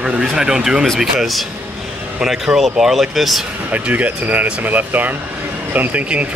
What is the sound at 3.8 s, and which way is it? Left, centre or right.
Speech, right.